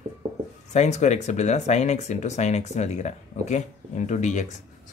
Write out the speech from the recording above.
Sine square X எப்படி எழுதுனா sine x into sine எக்ஸ்னு எழுதிக்கிறேன். Okay, into dx.